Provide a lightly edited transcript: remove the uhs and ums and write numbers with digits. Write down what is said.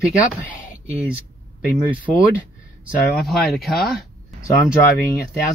Pickup is being moved forward, so I've hired a car. So I'm driving 1,000.